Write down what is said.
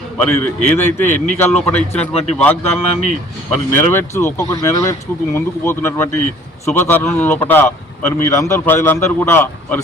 మరి ఏదైతే ఎన్నికల్లో కూడా ఇచ్చినటువంటి వాగ్దానాన్ని మరి ఒక్కొక్కటి నెరవేర్చుకుంటూ ముందుకు పోతున్నటువంటి శుభతరుణం లోపల మరి మీరందరూ ప్రజలందరూ కూడా మరి.